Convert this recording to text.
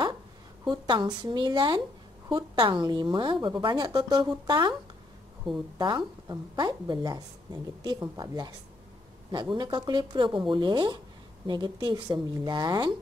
Hutang 9, hutang 5. Berapa banyak total hutang? Hutang 14. Negatif 14. Nak guna kalkulator pun boleh. Negatif 9.